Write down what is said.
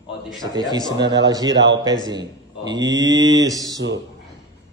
Ó, deixa Você tem que ir ensinando ela a girar o pezinho. Ó. Isso.